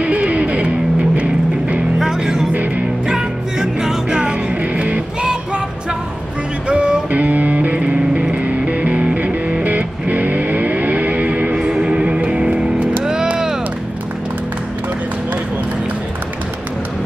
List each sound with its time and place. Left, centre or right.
0.0 s music: right
2.0 s music: centre
6.7 s music: right
13.0 s vehicle: centre